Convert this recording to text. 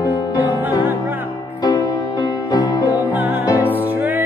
You're my rock. You're my strength.